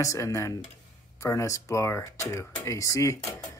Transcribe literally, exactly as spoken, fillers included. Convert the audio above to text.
And then furnace blower to A C.